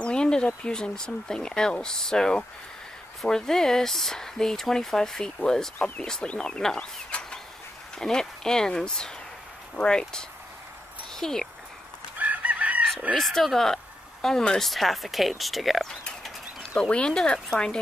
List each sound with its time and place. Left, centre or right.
0.0 s a sound: centre
0.7 s speech: centre
12.2 s chicken: right
13.1 s speech: centre
16.7 s speech: centre